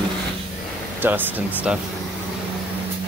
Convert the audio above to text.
Dust and stuff.